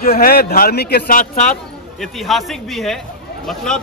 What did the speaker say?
जो है धार्मिक के साथ साथ ऐतिहासिक भी है। मतलब।